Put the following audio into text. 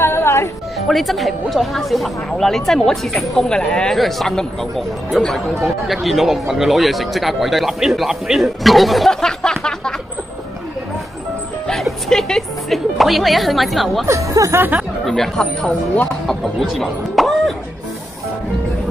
拜拜。我你真係唔好再蝦小朋友啦，你真係冇一次成功嘅咧。因為生得唔夠惡，如果唔係個個一見到我問佢攞嘢食，即刻跪低立俾立俾。黐線！我影你啊，去買芝麻糊啊！要咩啊？合桃糊啊！合桃糊芝麻糊。